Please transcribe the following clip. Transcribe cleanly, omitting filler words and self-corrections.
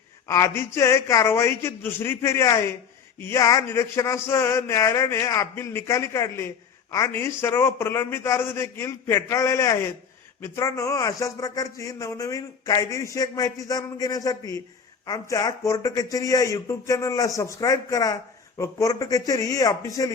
आधीचे कारवाईची दुसरी फेरी आहे. या निरीक्षणासह न्यायालयाने अपील निकाली काढले आणि सर्व प्रलंबित अर्ज देखील फेटाळलेले आहेत. मित्रांनो, अशाच प्रकारची नवनवीन कायदेविषयक माहिती जाणून घेण्यासाठी आमच्या कोर्ट कचेरी या युट्यूब चॅनलला सबस्क्राईब करा व कोर्ट कचेरी ऑफिशियल.